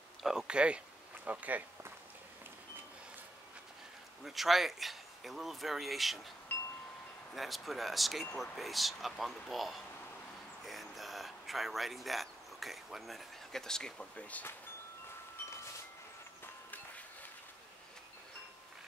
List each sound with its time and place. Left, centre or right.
0.2 s speech: centre
4.2 s speech: centre
6.5 s chime: left
7.3 s speech: centre
16.7 s a sound: left